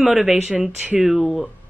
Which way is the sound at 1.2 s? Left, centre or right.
Centre.